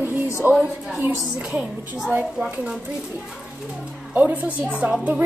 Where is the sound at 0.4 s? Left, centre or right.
Right.